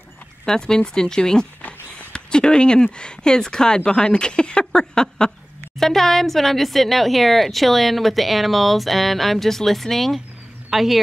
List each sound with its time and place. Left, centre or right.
0.5 s speech: centre
1.6 s a sound: left
2.1 s speech: centre